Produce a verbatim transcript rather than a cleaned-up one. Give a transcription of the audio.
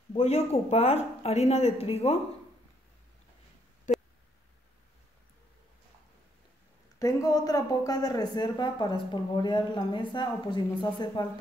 Voy a ocupar harina de trigo. Tengo otra poca de reserva para espolvorear la mesa o por si nos hace falta.